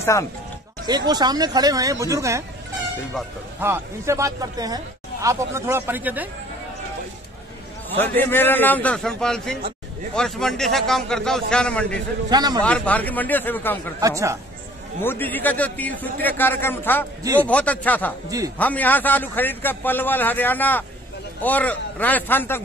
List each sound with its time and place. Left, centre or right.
0.0 s speech: centre
0.8 s speech: centre
3.6 s speech: centre
8.0 s a man's voice: centre
12.3 s speech: centre
12.6 s a man's voice: centre
14.0 s speech: centre
15.0 s a man's voice: centre